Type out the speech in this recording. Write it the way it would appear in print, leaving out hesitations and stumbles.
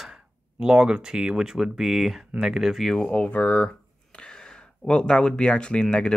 log of t, which would be negative u over, well, that would be actually negative.